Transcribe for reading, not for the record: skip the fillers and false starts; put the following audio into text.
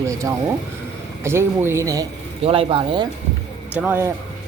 တဲ့အကြောင်းကိုအရေးအမွေလေးနဲ့ပြောလိုက်ပါတယ်ကျွန်တော်ရဲ့။